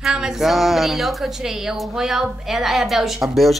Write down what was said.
Ah, mas o seu não brilha, olha o que eu tirei. É o Royal... É a Bélgica. A Bélgica.